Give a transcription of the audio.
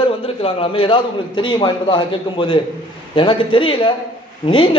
வந்திருக்கிறாங்களாமே, ஏதாவது உங்களுக்கு தெரியுமா என்பதாக கேட்கும்போது, எனக்கு தெரியல, நீங்க